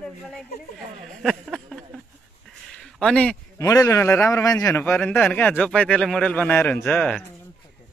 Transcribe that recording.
अनि मोडेल हुनलाई राम्रो मान्छे हुनु पर्यो नि त, अनि कहाँ जो पायो त्यसलाई मोडेल बनाएर हुन्छ।